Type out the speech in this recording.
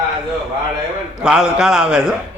વાળ કાળા આવે છે.